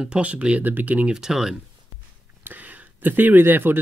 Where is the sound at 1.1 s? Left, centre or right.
Centre.